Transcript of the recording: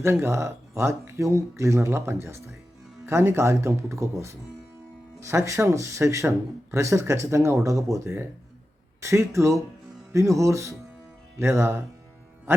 విధంగా వాక్యూమ్ క్లీనర్లా పనిచేస్తాయి, కానీ కాగితం పుట్టుక కోసం. Suction section pressure ఖచ్చితంగా ఉండకపోతే షీట్లో పిన్ హోల్స్ లేదా.